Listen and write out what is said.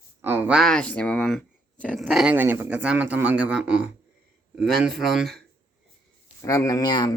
O właśnie, bo wam tego nie pokazałem, to mogę wam o. Wenflon. Problem miałem.